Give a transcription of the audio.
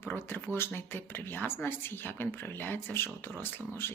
Про тривожний тип прив'язаності, як він проявляється вже у дорослому житті.